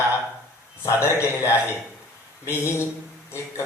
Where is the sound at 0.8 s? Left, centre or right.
Left.